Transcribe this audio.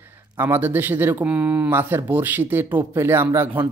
আমাদের দেশে যেরকম মাছের বড়শিতে টোপ ফেলে আমরা ঘন্টা।